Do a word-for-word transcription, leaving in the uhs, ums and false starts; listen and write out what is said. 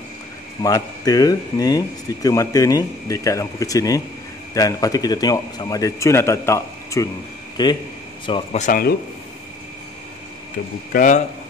Mata ni, stiker mata ni dekat lampu kecil ni. Dan lepas tu kita tengok sama ada cun atau tak cun. Okey, so aku pasang dulu. Kita buka.